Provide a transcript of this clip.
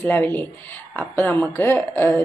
മനസ്സിലാവില്ലേ? അപ്പോൾ നമുക്ക്.